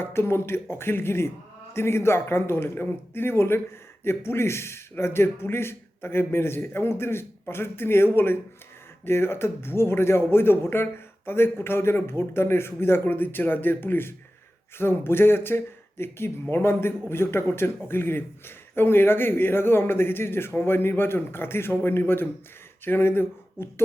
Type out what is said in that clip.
প্রাক্তন মন্ত্রী অখিল গিরি তিনি কিন্তু আক্রান্ত হলেন এবং তিনি বললেন যে পুলিশ, রাজ্যের পুলিশ তাকে মেরেছে। এবং তিনি পাশাপাশি তিনি এও বলেন যে অর্থাৎ ভুয়ো ভোটে যা অবৈধ ভোটার তাদের কোথাও যেন ভোটদানের সুবিধা করে দিচ্ছে রাজ্যের পুলিশ। সুতরাং বোঝা যাচ্ছে যে কী মর্মান্তিক অভিযোগটা করছেন অখিল গিরি। এবং এর আগেও আমরা দেখেছি যে সমবায় নির্বাচন, কাঁথি সমবায় নির্বাচন, সেখানে কিন্তু উত্তর।